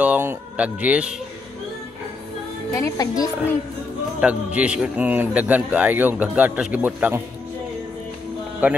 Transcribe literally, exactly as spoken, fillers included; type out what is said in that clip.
Tagjis. Kani tagjis ni. Tagjis, mm, daghan kaayo gagatas gibutang. Kani.